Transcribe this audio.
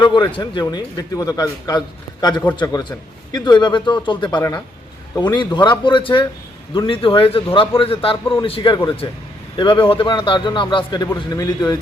করেছেন যে উনি ব্যক্তিগত কাজে খরচা করেছেন, কিন্তু এইভাবে তো চলতে পারে না। তো উনি ধরা পড়েছে, দুর্নীতি হয়েছে, ধরা পড়েছে, তারপর উনি স্বীকার করেছে, এভাবে হতে পারে না। তার জন্য আমরা আজকে ডেপুটেশনে মিলিত হয়েছি।